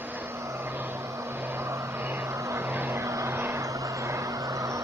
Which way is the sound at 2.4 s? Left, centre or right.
Right.